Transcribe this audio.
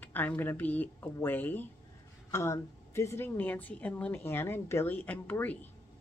I'm going to be away visiting Nancy and Lynn Ann and Billy and Bree.